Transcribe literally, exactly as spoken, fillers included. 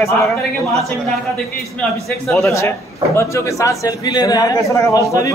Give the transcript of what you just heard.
बात करेंगे महासेमिनार का। देखिए इसमें अभिषेक सर जो बहुत अच्छे है बच्चों के साथ सेल्फी ले रहे हैं कैसा लगा और सभी।